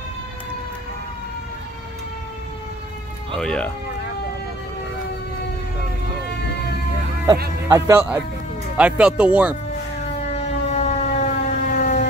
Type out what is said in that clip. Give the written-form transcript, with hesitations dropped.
Oh yeah. I felt the warmth.